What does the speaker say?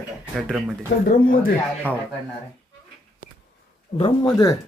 त्या ड्रममध्ये. त्या ड्रममध्ये? हो. ड्रममध्ये.